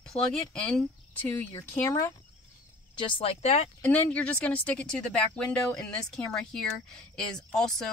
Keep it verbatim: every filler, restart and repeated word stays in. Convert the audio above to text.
Plug it into your camera just like that, and then you're just gonna stick it to the back window, and this camera here is also